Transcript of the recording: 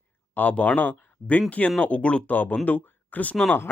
ಆ ಬಾಣ ಬೆಂಕಿಯನ್ನ ಉಗುಳುತ್ತಾ ಬಂದು ಕೃಷ್ಣನ.